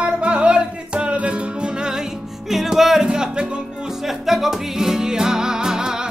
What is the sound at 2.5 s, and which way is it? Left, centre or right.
Music, centre.